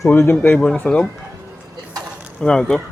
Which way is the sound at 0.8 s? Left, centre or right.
Centre.